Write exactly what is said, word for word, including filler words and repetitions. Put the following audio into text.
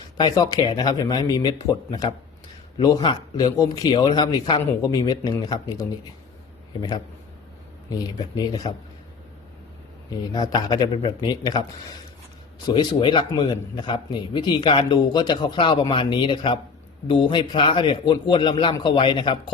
ใต้ซอกแขนนะครับ เห็นไหมมีเม็ดผดนะครับ โลหะเหลืองอมเขียวนะครับนี่ข้างหูก็มีเม็ดหนึ่งนะครับ นี่ตรงนี้ เห็นไหมครับ นี่แบบนี้นะครับ นี่หน้าตาก็จะเป็นแบบนี้นะครับ สวยๆหลักหมื่นนะครับ นี่วิธีการดูก็จะคร่าวๆประมาณนี้นะครับ ดูให้พระเนี่ยอ้วนๆล่ำๆเข้าไว้นะครับ